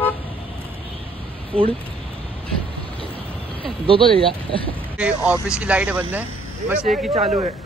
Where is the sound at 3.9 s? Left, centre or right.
Centre.